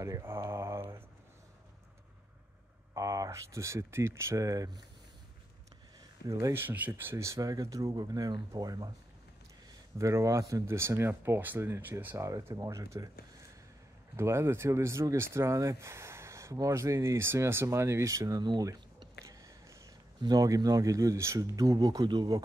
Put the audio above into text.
A što se tiče relationshipsa i svega drugog, nemam pojma. Verovatno da sam ja poslednji čije savete možete gledati, ali s druge strane, možda i nisam, ja sam manje više na nuli. Mnogi, mnogi ljudi su duboko, duboko.